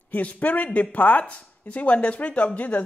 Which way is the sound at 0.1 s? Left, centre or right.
Left.